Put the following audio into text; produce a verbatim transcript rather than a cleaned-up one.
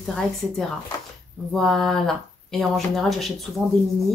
et cetera. Voilà. Et en général, j'achète souvent des mini.